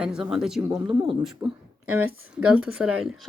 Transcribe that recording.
Aynı zamanda cimbomlu mu olmuş bu? Evet, Galatasaraylı.